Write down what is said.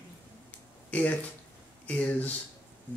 It is.